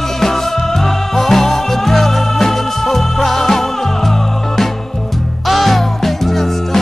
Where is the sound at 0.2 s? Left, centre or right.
Centre.